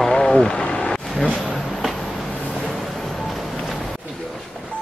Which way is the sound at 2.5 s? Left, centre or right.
Centre.